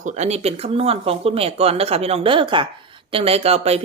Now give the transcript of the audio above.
อันนี้เป็นคำนวณของคุณแม่ก่อนเด้อค่ะพี่น้องเด้อค่ะ จังใดก็เอาไป